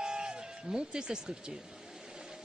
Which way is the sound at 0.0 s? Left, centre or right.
Centre.